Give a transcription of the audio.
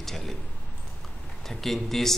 Taking this.